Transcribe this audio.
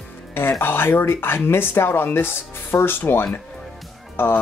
And oh, I missed out on this first one.